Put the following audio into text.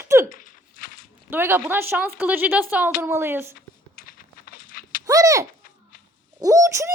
Dur buna şans kılıcıyla saldırmalıyız. Hani? Uçuruyor.